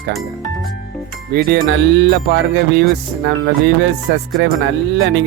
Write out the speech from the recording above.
இருக்காங்க. வீடியோ நல்லா பாருங்கள். வியூஸ், நல்ல வியூவர்ஸ், சப்ஸ்கிரைப் நல்லா நீங்கள்.